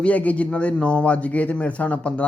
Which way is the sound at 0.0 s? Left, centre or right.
Left.